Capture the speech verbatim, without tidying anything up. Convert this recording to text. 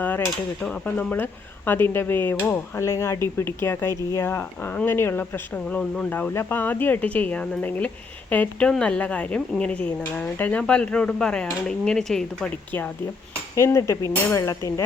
ആയിട്ട് കിട്ടും. അപ്പം നമ്മൾ അതിന്റെ വേവോ അല്ലെങ്കിൽ അടി പിടിക്കുക, കരിയുക, അങ്ങനെയുള്ള പ്രശ്നങ്ങളൊന്നും ഉണ്ടാവില്ല. അപ്പോൾ ആദ്യമായിട്ട് ചെയ്യുകയാണെന്നുണ്ടെങ്കിൽ ഏറ്റവും നല്ല കാര്യം ഇങ്ങനെ ചെയ്യുന്നതാണ് കേട്ടോ. ഞാൻ പലരോടും പറയാറുണ്ട്, ഇങ്ങനെ ചെയ്ത് പഠിക്കുക ആദ്യം, എന്നിട്ട് പിന്നെ വെള്ളത്തിന്റെ.